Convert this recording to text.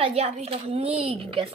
Die habe ich noch nie gegessen.